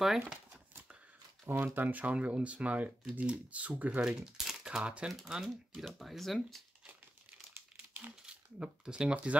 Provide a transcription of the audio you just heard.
bei. Und dann schauen wir uns mal die zugehörigen Karten an, die dabei sind. Das legen wir auf die Seite.